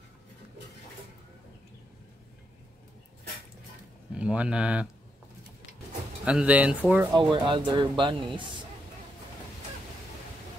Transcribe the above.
Moana. And then for our other bunnies,